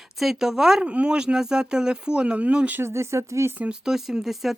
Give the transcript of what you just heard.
Цей товар можна за телефоном 068 170.